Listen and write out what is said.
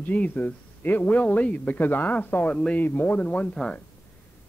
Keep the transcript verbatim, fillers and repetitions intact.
Jesus, it will leave, because I saw it leave more than one time.